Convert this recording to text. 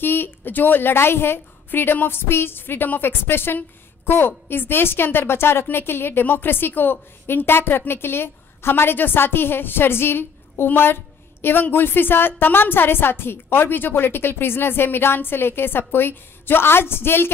की जो लड़ाई है, freedom of speech, freedom of expression को इस देश के अंदर बचा रखने के लिए, डेमोक्रेसी को इंटैक्ट रखने के लिए हमारे जो साथी है शर्जील, उमर एवं गुलफिसा, तमाम सारे साथी और भी जो पॉलिटिकल प्रिजनर्स है, मीरान से लेके सब कोई जो आज जेल के